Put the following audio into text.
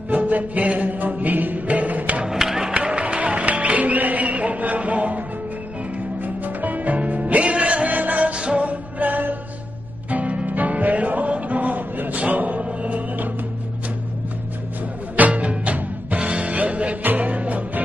Yo te quiero libre, libre con amor, libre de las sombras, pero no del sol. Yo te quiero.